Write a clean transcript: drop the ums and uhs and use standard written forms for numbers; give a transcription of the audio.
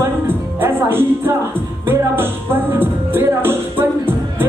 ऐसा ही था मेरा बचपन, मेरा बचपन।